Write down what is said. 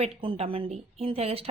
పెట్టుకుంటామండి. ఇంత ఎగస్ట్రా.